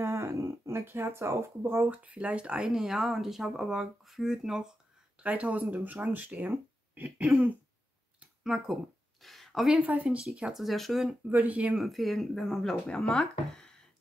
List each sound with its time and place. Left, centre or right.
0.0 s a sound: right
1.9 s speech: right
2.7 s a woman's voice: centre
5.2 s speech: right
9.2 s a sound: centre
9.8 s speech: right
10.5 s speech: centre
11.2 s speech: right
11.6 s a woman's voice: centre
11.9 s speech: centre